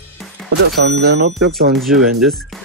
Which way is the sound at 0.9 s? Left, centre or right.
Right.